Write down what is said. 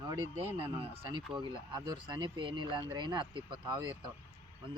ನೋಡಿದ್ದೆ ನಾನು, ಸಮೀಪ ಹೋಗಿಲ್ಲ. ಅದ್ರ ಸಮೀಪ ಏನಿಲ್ಲ ಅಂದ್ರೆ ಏನು 10-20 ಹಾವು ಇರ್ತಾವೆ. ಒಂದು.